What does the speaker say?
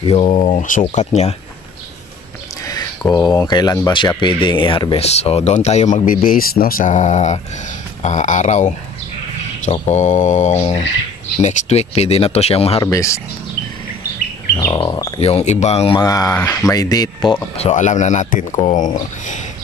Yung sukat niya kung kailan ba siya pwedeng i-harvest. So doon tayo magbe-base, no, sa araw. So kung next week pwede na to siyang ma-harvest. So, yung ibang mga may date po, so alam na natin kung